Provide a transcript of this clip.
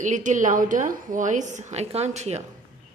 Little louder voice, I can't hear.